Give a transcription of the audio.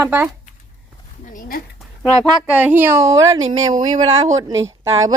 ไป นั่นเองนะ หน่อยพักก็เหี่ยวแล้วนี่แม่บ่มีเวลาหดนี่ตายเบิด